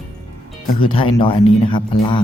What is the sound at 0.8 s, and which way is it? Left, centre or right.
A man's voice, left.